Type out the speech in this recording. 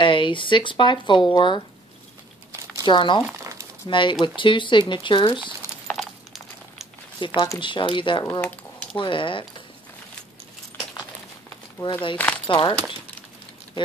A 6x4 journal made with two signatures. See if I can show you that real quick, where they start.